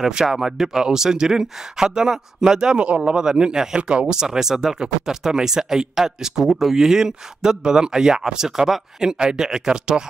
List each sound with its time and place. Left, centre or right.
0.0 s speech: centre